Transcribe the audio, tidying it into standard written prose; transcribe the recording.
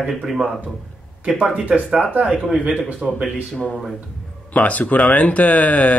Anche il primato. Che partita è stata e come vivete questo bellissimo momento? Ma sicuramente.